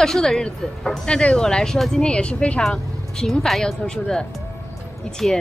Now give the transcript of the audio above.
特殊的日子，但对于我来说，今天也是非常平凡又特殊的一天。